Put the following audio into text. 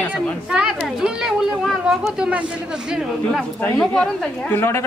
साथ जुनले उसले उहाँ लगो त्यो मान्छेले त हुनु पर्यो नि त यहाँ। त्यो लडेको।